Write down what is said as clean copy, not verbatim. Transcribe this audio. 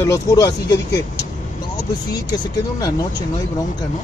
Los juro, así yo dije, no, pues sí, que se quede una noche, no hay bronca, ¿no?